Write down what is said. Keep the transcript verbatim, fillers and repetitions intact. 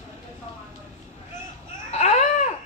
Ah!